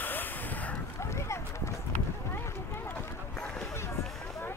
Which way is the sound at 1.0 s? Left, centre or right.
Left.